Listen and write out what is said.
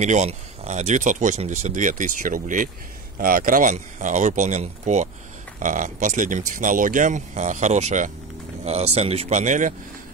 1 982 000 рублей. Караван выполнен по последним технологиям, хорошая сэндвич-панели.